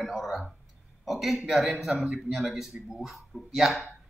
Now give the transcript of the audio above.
Aurora. Oke, biarin, saya masih punya lagi 1000 rupiah.